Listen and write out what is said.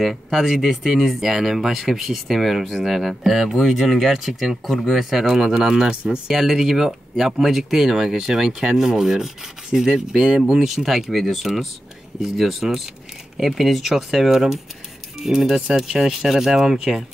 Sadece desteğiniz, yani başka bir şey istemiyorum sizlerden. Bu videonun gerçekten kurgu vesaire olmadığını anlarsınız. Diğerleri gibi yapmacık değilim arkadaşlar. Ben kendim oluyorum. Siz de beni bunun için takip ediyorsunuz, izliyorsunuz. Hepinizi çok seviyorum. 24 saat challenge'lara devam ki.